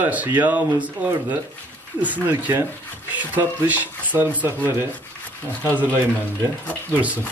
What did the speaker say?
Yağımız orada ısınırken şu tatlış sarımsakları hazırlayayım ben de. Dursun.